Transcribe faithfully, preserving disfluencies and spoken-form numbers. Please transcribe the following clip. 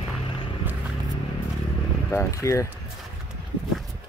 Back here.